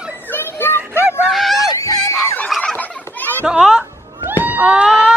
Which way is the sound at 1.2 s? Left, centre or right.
Centre.